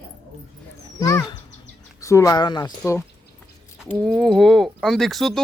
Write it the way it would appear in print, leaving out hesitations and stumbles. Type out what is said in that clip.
શું લાવ્યો નાસ્તો? ઓહો, આમ દીક્ષુ તું.